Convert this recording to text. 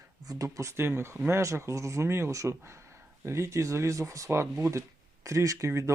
В допустимих межах. Зрозуміло, що літій залізофосфат буде трішки віддавати.